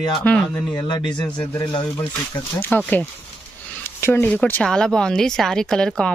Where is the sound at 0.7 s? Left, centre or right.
Left.